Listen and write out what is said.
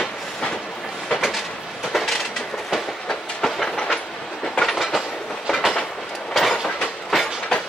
(no speech)